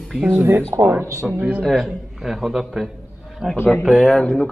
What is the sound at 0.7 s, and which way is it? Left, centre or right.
Speech, right.